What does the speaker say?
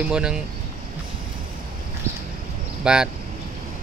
ជាមួយនឹងបាទ។